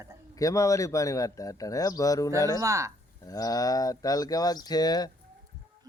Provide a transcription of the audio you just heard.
કેમાં વળી પાણી વાળતા હતા હે ભર ઉનાળે? તલમાં. હા, તલ કેવાક છે?